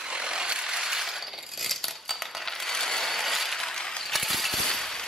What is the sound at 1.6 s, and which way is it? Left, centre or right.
Coin, centre.